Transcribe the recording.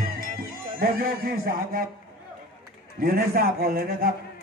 หมดยกที่3ครับ เรียนให้ทราบก่อนเลยนะครับ